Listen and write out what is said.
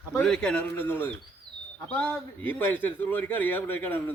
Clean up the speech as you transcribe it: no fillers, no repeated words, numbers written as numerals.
ഇവിടെ ഒരു കിണറുണ്ടെന്നുള്ളത്. അപ്പൊ ഈ പരിസരത്തുള്ളവർക്ക് അറിയാം ഇവിടെ ഒരു കിണറുണ്ട്.